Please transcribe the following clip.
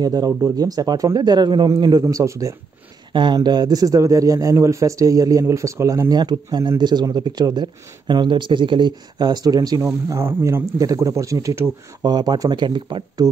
Other outdoor games. Apart from that, there are indoor games also there. And this is their annual fest, yearly annual fest called Anannya, and this is one of the picture of that. And that's basically students, get a good opportunity to, apart from academic part, to